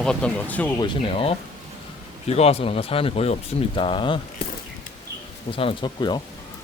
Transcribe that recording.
먹었던 거 치우고 계시네요. 비가 와서 그런가 사람이 거의 없습니다. 우산은 졌고요.